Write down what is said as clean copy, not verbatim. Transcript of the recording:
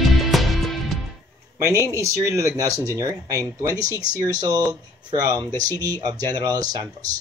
My name is Cirilo Lugnason Jr. I'm 26 years old from the city of General Santos.